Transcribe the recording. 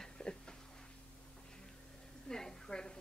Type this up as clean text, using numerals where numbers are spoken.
Isn't that incredible?